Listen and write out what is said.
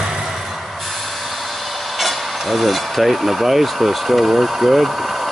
Wasn't tight in the vise, but it still worked good.